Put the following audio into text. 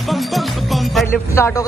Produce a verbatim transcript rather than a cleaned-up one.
Lift start हो।